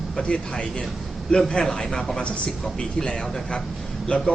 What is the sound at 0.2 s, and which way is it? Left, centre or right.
A man's voice, left.